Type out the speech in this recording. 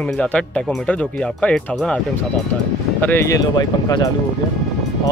मिल जाता है टैकोमीटर, जो कि आपका 8000 RPM साथ आता है। अरे ये लो भाई, पंखा चालू हो गया।